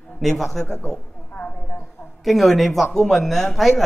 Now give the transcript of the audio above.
Niệm Phật theo các cụ. Cái người niệm Phật của mình thấy là.